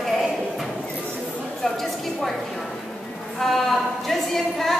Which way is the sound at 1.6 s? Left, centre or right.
Centre.